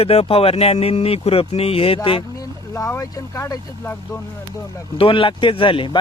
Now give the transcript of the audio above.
फवारण्या, निंदणी, खुरपणी, हे ते. लागणी लावायचे आणि काढायचेच लाख 2 2 लाख. 2 लाख तेच झाले.